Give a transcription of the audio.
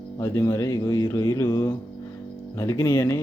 అది మరి ఇగో ఈ రొయ్యలు నలిగినాయని.